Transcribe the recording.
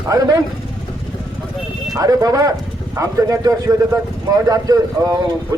अरे मग, अरे बाबा, आमच्या नेत्यावर शिवाय देतात, म्हणजे आमचे.